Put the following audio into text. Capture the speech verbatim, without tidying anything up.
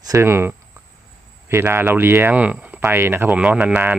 ซึ่ง เวลาเราเลี้ยงไปนะครับผมเนาะนาน